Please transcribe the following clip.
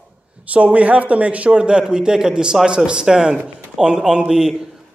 So we have to make sure that we take a decisive stand on the